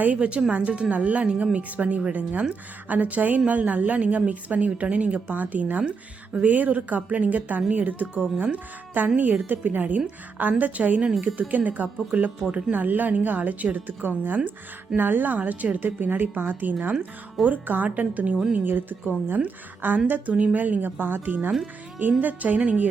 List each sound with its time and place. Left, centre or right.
0.0 s a woman's voice: right
12.7 s a woman's voice: right
18.5 s a woman's voice: right